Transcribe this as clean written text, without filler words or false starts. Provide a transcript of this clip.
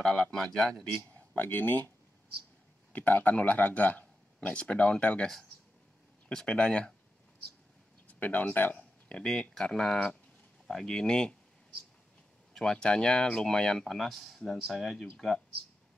Atmaja. Jadi pagi ini kita akan olahraga naik sepeda ontel guys. Itu sepedanya, sepeda ontel. Jadi karena pagi ini cuacanya lumayan panas dan saya juga